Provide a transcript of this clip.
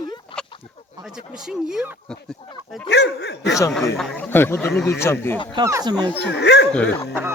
Acıkmışsın, ye. Gülçam Köyü. Mudurnu Gülçam Köyü. Kalksın mevki. Evet.